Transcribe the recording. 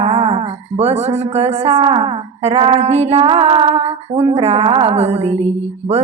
बसून कसा राहिला उंदरावरी.